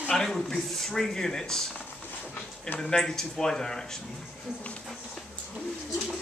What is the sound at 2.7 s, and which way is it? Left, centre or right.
Speech, centre.